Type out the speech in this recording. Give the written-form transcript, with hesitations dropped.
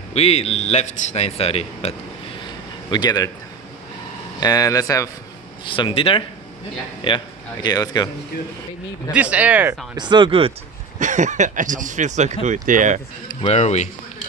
We left 9:30, but we gathered. And let's have some dinner. Yeah. Yeah. Okay, let's go. This air is so good. I just feel so good there. Where are we?